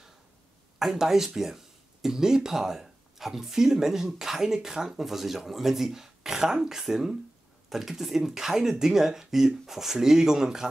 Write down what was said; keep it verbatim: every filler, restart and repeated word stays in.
Ein Beispiel: In Nepal haben viele Menschen keine Krankenversicherung, und wenn sie krank sind, dann gibt es eben keine Dinge wie Verpflegung im